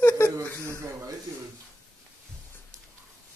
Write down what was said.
Ja, du hast nicht mehr.